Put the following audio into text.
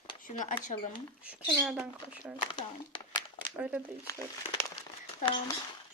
Şunu açalım. Şu kenardan koy şöyle. Tamam. Öyle değil şöyle. Tamam.